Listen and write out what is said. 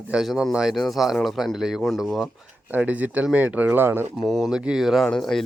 അത്യാവശ്യം നന്നായിട്ട് സാധനങ്ങൾ ഫ്രണ്ടിലേക്ക് കൊണ്ടുപോകാം. ഡിജിറ്റൽ മീറ്ററുകളാണ്. 3 ഗിയറാണ്. അതിൽ.